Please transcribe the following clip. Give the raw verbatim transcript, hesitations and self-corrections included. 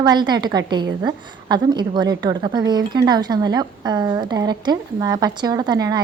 വലുതായിട്ട് കട്ട് ചെയ്തത് അതും ഇതുപോലെ ഇട്ട് കൊടുക്കുക. അപ്പോൾ വേവിക്കേണ്ട ആവശ്യമൊന്നുമില്ല, ഡയറക്റ്റ് പച്ചയോടെ തന്നെയാണ്.